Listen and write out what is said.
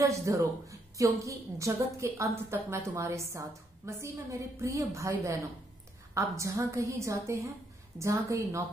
धरो, क्योंकि जगत के अंत तक मैं तुम्हारे साथ हूं। मसीह में मेरे प्रिय भाई बहनों, आप जहां कहीं जाते हैं, जहां कहीं नौकरी।